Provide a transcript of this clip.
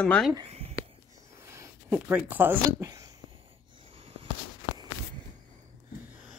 Mine. Great closet.